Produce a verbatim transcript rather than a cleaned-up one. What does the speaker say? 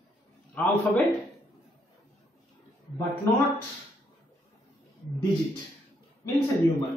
Alphabet but not digit means a numeral.